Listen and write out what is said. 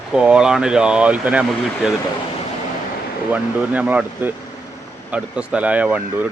കോളാണ് രാവിലെ തന്നെ നമുക്ക് കിട്ടിയത് കേട്ടോ. വണ്ടൂരിന് നമ്മളടുത്ത സ്ഥലമായ വണ്ടൂർ.